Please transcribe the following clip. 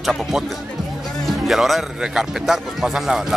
Chapopotes. Y a la hora de recarpetar, pues pasan la